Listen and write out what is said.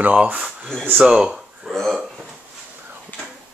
Off. So, What up?